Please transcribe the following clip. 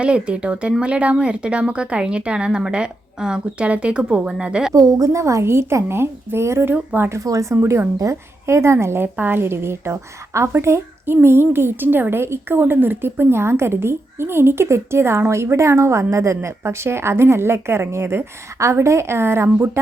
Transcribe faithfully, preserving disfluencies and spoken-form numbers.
എത്തിയിട്ടോ. തെന്മല ഡാമും എർത്ത് ഡാമൊക്കെ കഴിഞ്ഞിട്ടാണ് നമ്മുടെ കുറ്റാലത്തേക്ക് പോകുന്നത്. പോകുന്ന വഴി തന്നെ വേറൊരു വാട്ടർഫോൾസും കൂടി ഉണ്ട്. ഏതാന്നല്ലേ, പാലരുവി കേട്ടോ. അവിടെ ഈ മെയിൻ ഗേറ്റിന്റെ അവിടെ ഇക്ക കൊണ്ട് നിർത്തിയപ്പോൾ ഞാൻ കരുതി ഇനി എനിക്ക് തെറ്റിയതാണോ, ഇവിടെയാണോ വന്നതെന്ന്. പക്ഷേ അതിനല്ല ഇക്ക ഇറങ്ങിയത്. അവിടെ റംബുട്ടാൻ.